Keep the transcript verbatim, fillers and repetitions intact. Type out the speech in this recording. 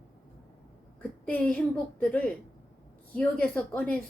그때의 행복들을 기억에서 꺼내서.